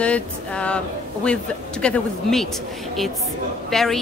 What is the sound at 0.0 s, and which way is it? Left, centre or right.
A woman's voice, centre.